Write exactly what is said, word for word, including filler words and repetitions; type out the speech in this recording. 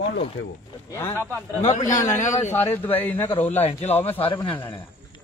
कौन लोग थे वो? मैं पछाण लैने भाई सारे। दवाई इ'यां करो, लाइन च लाओ, मैं सारे पछाण लैने।